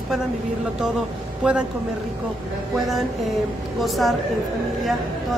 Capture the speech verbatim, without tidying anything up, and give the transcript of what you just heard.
Puedan vivirlo todo, puedan comer rico, puedan eh, gozar en familia.